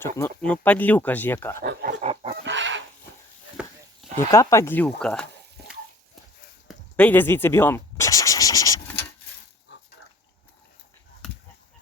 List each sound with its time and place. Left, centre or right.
0.2 s speech: centre
1.6 s speech: right
2.0 s chicken: right
2.4 s fowl: right
3.6 s a sound: centre
4.3 s speech: centre
6.7 s scratch: centre
9.7 s dog: left